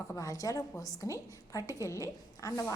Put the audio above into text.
ఒక బాల్చాలో పోసుకుని పట్టుకెళ్ళి అన్న.